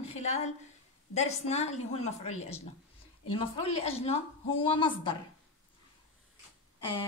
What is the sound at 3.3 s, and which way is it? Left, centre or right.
A woman's voice, centre.